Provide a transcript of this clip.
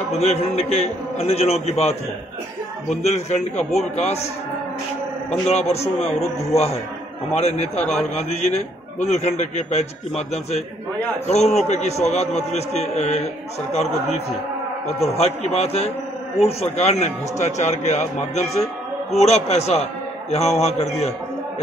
बुंदेलखंड के अन्य जिलों की बात है, बुंदेलखंड का वो विकास 15 वर्षों में अवरुद्ध हुआ है। हमारे नेता राहुल गांधी जी ने बुंदेलखंड के पैच के माध्यम से करोड़ों रुपए की सौगात मध्य प्रदेश की सरकार को दी थी और दुर्भाग्य की बात है, पूर्व सरकार ने भ्रष्टाचार के माध्यम से पूरा पैसा यहाँ वहाँ कर दिया।